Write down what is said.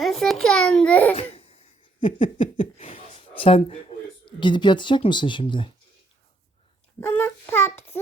Sıkındı. Sen gidip yatacak mısın şimdi? Ama paptı.